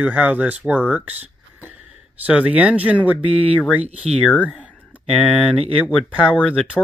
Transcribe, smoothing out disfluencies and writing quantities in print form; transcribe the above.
How this works. So the engine would be right here, and it would power the